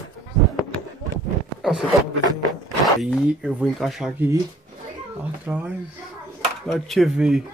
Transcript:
Você tava desenhando. Aí eu vou encaixar aqui atrás da TV.